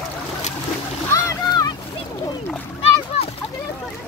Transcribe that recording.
Oh no, I'm sinking! Guys, look! Okay, let's go.